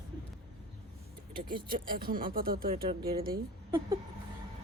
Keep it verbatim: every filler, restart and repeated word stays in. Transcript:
এটাকে এখন আপাতত এটা গেড়ে দিই।